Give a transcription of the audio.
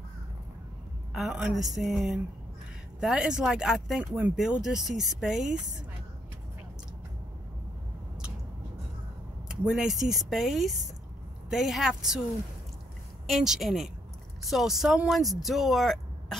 I don't understand. That is like, I think when builders see space, when they see space, they have to inch in it. So someone's door,